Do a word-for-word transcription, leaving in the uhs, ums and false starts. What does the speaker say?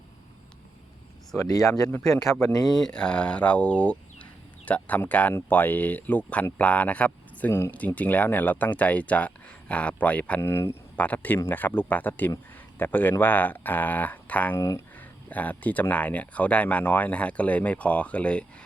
สวัสดียามเย็นเพื่อนๆครับ วันนี้เรา จะทำการปล่อยลูกพันธุ์ปลานะครับ ซึ่งจริงๆแล้วเนี่ยเราตั้งใจจะ ปล่อยพันธุ์ปลาทับทิมนะครับ ลูกปลาทับทิม แต่เผอิญว่า ทาง ที่จำหน่ายเนี่ยเขาได้มาน้อยนะฮะก็เลยไม่พอก็เลย